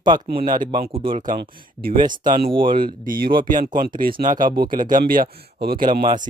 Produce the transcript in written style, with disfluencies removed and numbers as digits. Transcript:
Impact muŋ naati banku doolu kaŋ, the Western world, the European countries, niŋ a ko a be wo ke la Gambia, wo be ke la maasi.